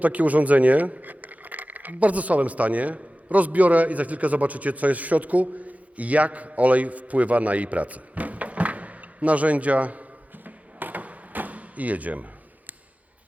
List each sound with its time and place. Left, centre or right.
0.0 s speech: right